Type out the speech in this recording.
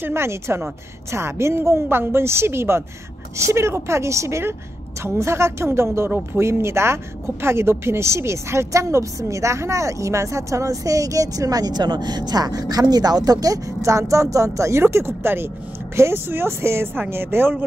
72,000원. 자, 민공방분 12번. 11 곱하기 11 정사각형 정도로 보입니다. 곱하기 높이는 12, 살짝 높습니다. 하나 24,000원, 3개 72,000원. 자, 갑니다. 어떻게? 짠짠짠짠. 이렇게 굽다리. 배수요, 세상에. 내 얼굴.